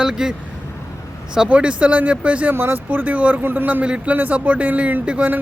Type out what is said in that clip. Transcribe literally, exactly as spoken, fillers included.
ఛానల్కి సపోర్ట్ ఇస్తారని చెప్పేసి మనస్ఫూర్తిగా కోరుకుంటున్నాం. మీరు ఇట్లనే సపోర్ట్ ఇయ్యండి. ఇంటికి పోయినాక.